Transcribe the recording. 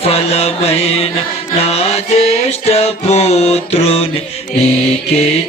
ఫలమైన నా జ్యేష్ఠ పుత్రుని నీకే.